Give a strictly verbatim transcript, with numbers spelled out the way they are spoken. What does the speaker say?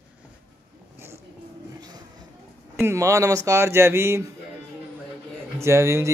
माँ नमस्कार, जय भीम। जय भीम जी।